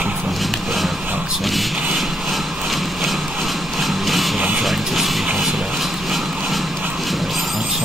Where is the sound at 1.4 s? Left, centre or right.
Centre.